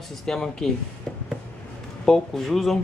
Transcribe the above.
Um sistema que poucos usam.